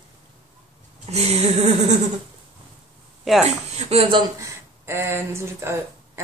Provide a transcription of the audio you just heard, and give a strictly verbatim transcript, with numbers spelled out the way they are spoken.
Ja. Omdat dan eh, natuurlijk.